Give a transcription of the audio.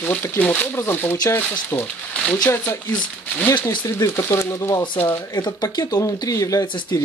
Вот таким вот образом получается что? Получается, из внешней среды, в которой надувался этот пакет, он внутри является стерильным.